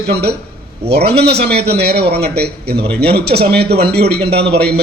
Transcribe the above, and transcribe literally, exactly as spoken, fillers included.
ുണ്ട്. ഉറങ്ങുന്ന സമയത്ത് നേരെ ഉറങ്ങട്ടെ എന്ന് പറയും. ഞാൻ ഉച്ച സമയത്ത് വണ്ടി ഓടിക്കണ്ടെന്ന് പറയുമ്പോൾ.